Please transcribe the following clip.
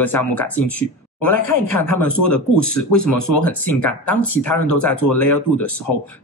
个项目感兴趣。我们来看一看他们说的故事，为什么说很性感？当其他人都在做 Layer 2 的时候，